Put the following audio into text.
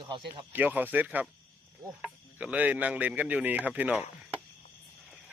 เขาเซ็ตครับ เกี่ยวข้าวเสร็จครับ ก็เลยนั่งเล่นกันอยู่นี่ครับพี่น้อง